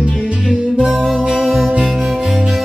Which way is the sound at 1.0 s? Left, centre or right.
Centre.